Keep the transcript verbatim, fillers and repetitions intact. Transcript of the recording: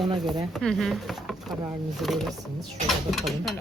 Ona göre Hı hı. kararınızı verirsiniz. Şöyle bakalım. Şöyle.